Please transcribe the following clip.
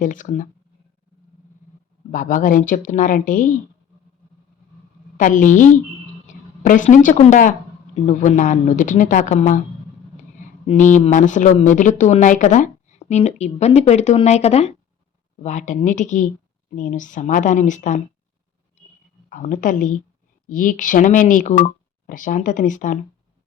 తెలుసుకుందాం. బాబాగారు ఏం చెప్తున్నారంటే, తల్లి, ప్రశ్నించకుండా నువ్వు నా నుదుటిని తాకమ్మా. నీ మనసులో మెదులుతూ ఉన్నాయి కదా, నిన్ను ఇబ్బంది పెడుతూ ఉన్నాయి కదా, వాటన్నిటికీ నేను సమాధానమిస్తాను. అవును తల్లి, ఈ క్షణమే నీకు ప్రశాంతతనిస్తాను.